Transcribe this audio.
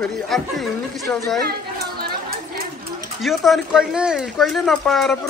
फेरि अर्कै unique style छ है। यो त अनि कहिले कहिले नपाएर।